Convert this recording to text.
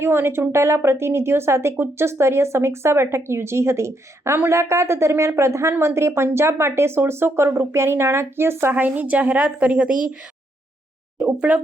અને ચૂંટાયેલા પ્રતિનિધિઓ સાથે એક ઉચ્ચ સ્તરીય સમીક્ષા બેઠક યોજી હતી. આ મુલાકાત દરમિયાન પ્રધાનમંત્રીએ પંજાબ માટે 1600 કરોડ રૂપિયાની નાણાકીય સહાયની જાહેરાત કરી હતી. ઉપલબ્ધ.